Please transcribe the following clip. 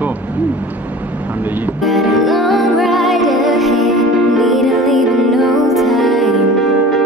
Time to eat. Got a long ride ahead, need to leave in no time.